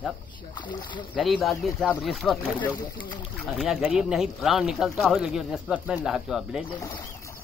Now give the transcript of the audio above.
गरीब आदमी से आप रिश्वत नहीं लोगे। यहाँ गरीब नहीं प्राण निकलता हो लेकिन रिश्वत में ला तो आप ले लेंगे।